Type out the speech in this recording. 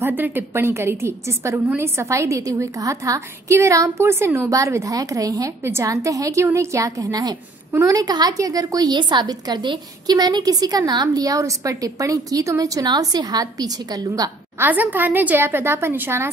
अभद्र टिप्पणी करी थी, जिस पर उन्होंने सफाई देते हुए कहा था कि वे रामपुर से 9 बार विधायक रहे हैं, वे जानते हैं कि उन्हें क्या कहना है। उन्होंने कहा कि अगर कोई ये साबित कर दे कि मैंने किसी का नाम लिया और उस पर टिप्पणी की तो मैं चुनाव से हाथ पीछे कर लूंगा। आजम खान ने जयाप्रदा पर निशाना।